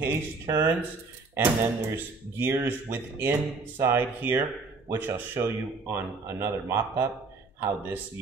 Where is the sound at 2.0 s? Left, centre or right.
Right.